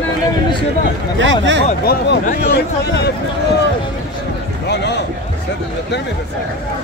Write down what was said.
נכון, בוא פה. לא, לא, בסדר, יותר מבסדר.